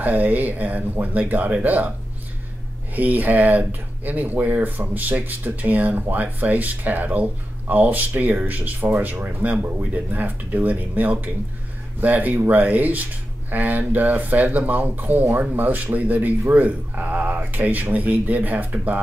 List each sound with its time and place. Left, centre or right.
0.0 s speech: right
2.9 s speech: right